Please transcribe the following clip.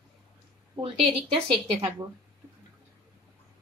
উল্টে এদিকটা সেকতে থাকবো।